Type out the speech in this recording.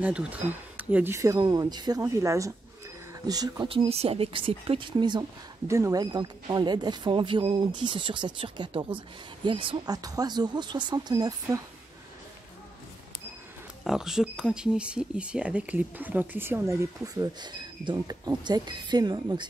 Il y en a d'autres, hein. Il y a différents villages. Je continue ici avec ces petites maisons de Noël, donc en LED. Elles font environ 10 sur 7 sur 14 et elles sont à 3,69 €. Alors je continue ici avec les poufs. Donc ici on a des poufs donc en teck fait main. Donc